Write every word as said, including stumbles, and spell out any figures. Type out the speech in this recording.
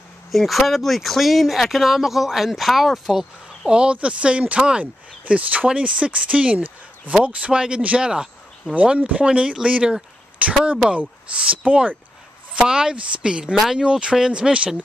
Incredibly clean, economical, and powerful all at the same time. This twenty sixteen Volkswagen Jetta one point eight liter turbo sport five-speed manual transmission.